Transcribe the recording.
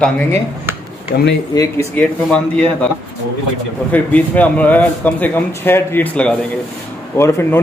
टांगेंगे। हमने एक इस गेट पे बांध दिया है और फिर बीच में हम कम से कम 6 ट्रीट्स लगा देंगे और फिर।